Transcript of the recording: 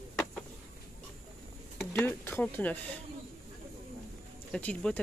2,39. La petite boîte.